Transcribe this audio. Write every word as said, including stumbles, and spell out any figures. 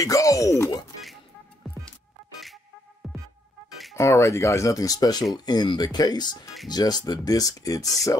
Go! All right, you guys, nothing special in the case, just the disc itself.